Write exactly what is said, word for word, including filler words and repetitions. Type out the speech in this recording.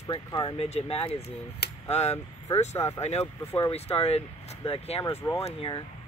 Sprint Car Midget Magazine. Um, first off, I know before we started the cameras rolling here,